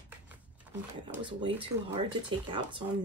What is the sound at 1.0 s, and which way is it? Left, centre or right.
Speech, centre.